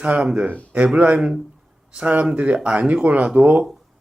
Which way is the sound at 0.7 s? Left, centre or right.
Right.